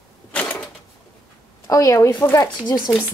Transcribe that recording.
Oh yeah, we forgot to do some